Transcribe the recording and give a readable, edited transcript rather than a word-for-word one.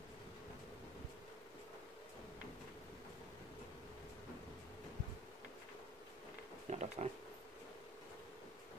Nhỏ đầu sai.